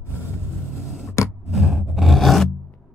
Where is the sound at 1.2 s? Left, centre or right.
Left.